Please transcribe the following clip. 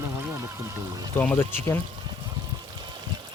তো আমাদের চিকেন।